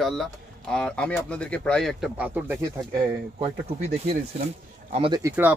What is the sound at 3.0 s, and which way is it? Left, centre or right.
Speech, centre.